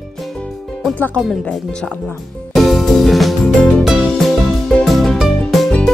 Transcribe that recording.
ونتلاقاو من بعد ان شاء الله.